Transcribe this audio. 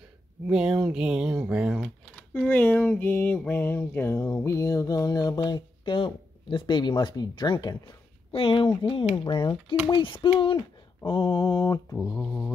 Round and round, round and round, the wheels on the bus go. This baby must be drinking. Round and round. Get away, spoon. All through.